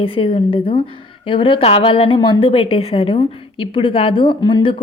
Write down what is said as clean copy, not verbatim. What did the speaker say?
వేసేది ఉండదు. ఎవరో కావాలనే మందు పెట్టేశారు. ఇప్పుడు కాదు, ముందు.